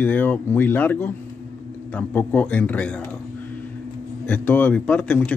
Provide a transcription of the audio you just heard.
Video muy largo, tampoco enredado. Es todo de mi parte. Muchas